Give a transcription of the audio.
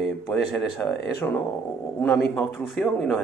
Puede ser eso, ¿no? Una misma obstrucción y nos